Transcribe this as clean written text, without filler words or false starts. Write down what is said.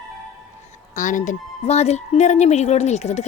ആനന്ദൻ വാതിൽ നിറഞ്ഞ മിഴികളോട് നിൽക്കുന്നത്.